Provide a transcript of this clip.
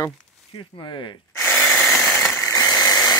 Kiss my ass.